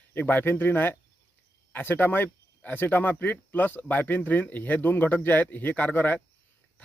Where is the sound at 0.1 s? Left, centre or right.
Left.